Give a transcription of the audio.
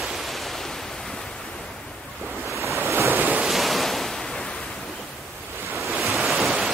(no speech)